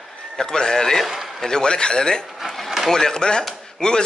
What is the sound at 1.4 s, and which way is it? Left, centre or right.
Speech, centre.